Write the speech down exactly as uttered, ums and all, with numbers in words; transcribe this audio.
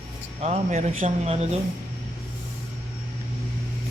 Ah, meron siyang ano doon.